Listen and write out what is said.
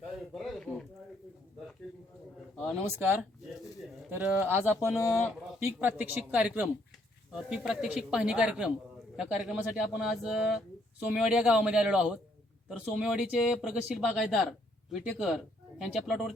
नमस्कार. तर आज आपण पीक प्रात्यक्षिक कार्यक्रम, पीक प्रात्यक्षिक पाहणी कार्यक्रम, या कार्यक्रमासाठी आपण आज सोमेवाडी या गावामध्ये आलेलो आहोत. तर सोमेवाडीचे प्रगतशील बागायतदार विटेकर यांच्या प्लॉटवर.